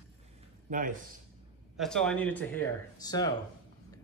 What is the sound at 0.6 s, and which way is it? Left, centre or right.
Speech, right.